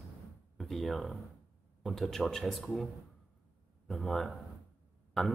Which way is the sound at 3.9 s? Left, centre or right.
Centre.